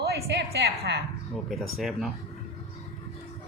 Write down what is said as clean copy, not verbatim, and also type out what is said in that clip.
ยแซ่บแซ่บค่ะ โอ้เป็นตาแซ่บเนาะ